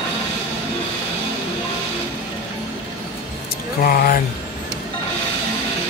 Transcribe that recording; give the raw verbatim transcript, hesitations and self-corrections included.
Come on.